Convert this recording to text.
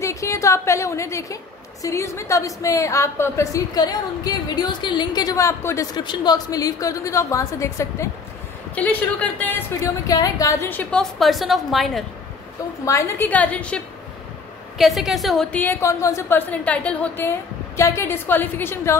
देखी है तो आप पहले उन्हें देखें सीरीज़ में, तब इसमें आप प्रोसीड करें। और उनके वीडियोस के लिंक है जो मैं आपको डिस्क्रिप्शन बॉक्स में लीव कर दूंगी, तो आप वहां से देख सकते हैं। चलिए शुरू करते हैं। इस वीडियो में क्या है, guardianship of person of minor. तो माइनर की गार्जियनशिप कैसे कैसे होती है, कौन कौन से पर्सन एंटाइटल होते हैं, क्या क्या डिस्क्वालिफिकेशन ग्राउंड।